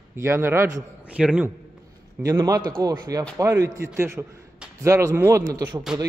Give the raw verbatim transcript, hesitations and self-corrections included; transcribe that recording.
Я не раджу херню. Я нема такого, що я впарюю ті- те, що зараз модно, то що продаю.